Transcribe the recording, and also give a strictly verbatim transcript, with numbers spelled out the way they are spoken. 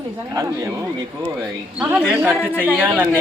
కాదు, మేము మీకు ఇంతే ఖర్చు చెయ్యాలని.